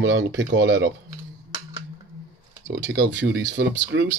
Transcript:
Along and pick all that up. So we'll take out a few of these Phillips screws.